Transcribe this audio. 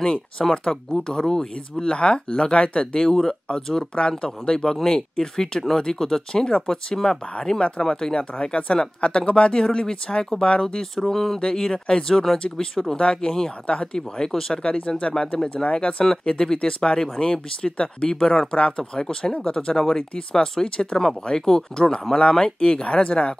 समर्थक गुटहरू हिजबुल्लाह लगायत देउर अजोर प्रान्त हुँदै बग्ने इर्फिट नदीको दक्षिण र पश्चिममा भारी मात्रामा तैनात रहेका छन्। आतंकवादीहरूले बिछाएको बारुदी सुरुङ देइर एजोर नजिक विस्फोट हुँदा केही हताहती भएको सरकारी सञ्चार माध्यमले जनाएका छन्। यद्यपि त्यसबारे भने विस्तृत विवरण प्राप्त भएको छैन। गत जनवरी 30 मा सोही क्षेत्रमा भएको ड्रोन हमलामा 11 जना।